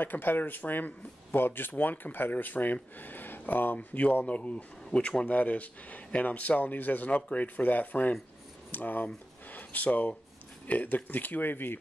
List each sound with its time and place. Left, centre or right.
0.0 s speech: left
4.9 s speech: centre
5.4 s speech: left